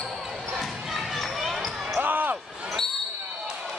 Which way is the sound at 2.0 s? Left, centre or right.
Right.